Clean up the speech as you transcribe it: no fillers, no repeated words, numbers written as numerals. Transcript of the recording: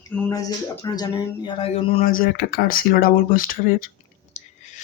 নুনাজের আপনারা জানেন, এর আগে নুনাজের একটা কার্ড ছিল ডাবল পোস্টারের।